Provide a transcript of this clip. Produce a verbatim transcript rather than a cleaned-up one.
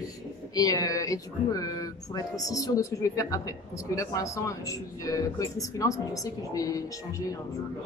Et, euh, et du coup, euh, pour être aussi sûre de ce que je vais faire après. Parce que là, pour l'instant, je suis euh, correctrice freelance, mais je sais que je vais changer un jour.